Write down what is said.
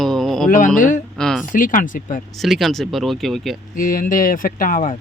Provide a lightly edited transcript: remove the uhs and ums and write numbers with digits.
உள்ள வந்து silicon zipper. Silicon zipper, okay okay. இது எந்த எஃபெக்டும் ஆகாது.